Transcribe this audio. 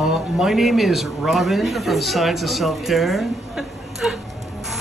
My name is Robin from Science of Self-Care.